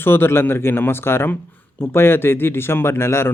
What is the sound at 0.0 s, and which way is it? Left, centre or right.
A man's voice, left.